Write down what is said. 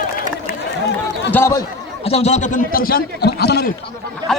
জনাব, আচ্ছা, জনাব ক্যাপ্টেন মুক্তার হোসেন এবং হাসান আলী।